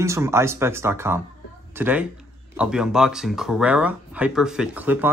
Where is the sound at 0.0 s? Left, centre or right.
Centre.